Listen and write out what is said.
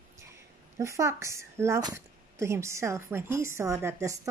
The fox laughed to himself when he saw that the